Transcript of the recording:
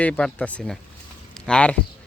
পারতাছি না। আর।